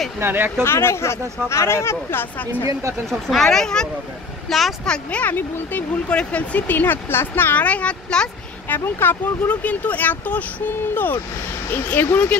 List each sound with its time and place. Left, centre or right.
0.2 s speech: right
0.7 s speech: left
3.1 s a woman's voice: centre
4.8 s speech: centre
5.2 s speech: left
8.6 s speech: left
11.7 s speech: left